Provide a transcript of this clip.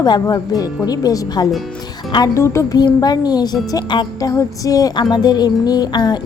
ব্যবহার করি, বেশ ভালো। আর দুটো ভিমবার নিয়ে এসেছে, একটা হচ্ছে আমাদের এমনি।